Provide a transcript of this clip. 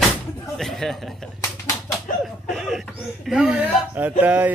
Atay.